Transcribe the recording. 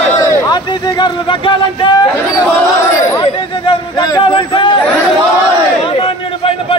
RTC ధరలు తగ్గాలంటే, RTC ధరలు తగ్గాలంటే సామాన్యుడి పైన.